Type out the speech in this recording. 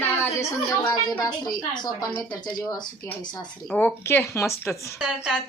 वाजे सुंदर वाजे बासरी, सोपान मेहतरच्या जीवा सुखी आहे सासरी. ओके, मस्तच.